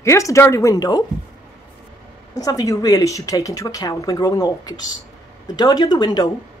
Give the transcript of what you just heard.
Here's the dirty window. And something you really should take into account when growing orchids. The dirtier the window,